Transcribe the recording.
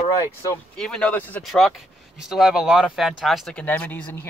Alright, so even though this is a truck, you still have a lot of fantastic amenities in here.